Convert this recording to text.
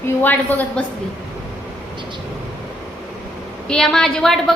ही वाट बघत बसली. पिया माझी वाट बघ.